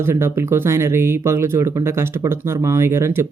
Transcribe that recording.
డబ్బుల కోసం ఆయన రేయి పగలు చూడకుండా కష్టపడుతున్నారు మామయ్య గారు అని చెప్తారు.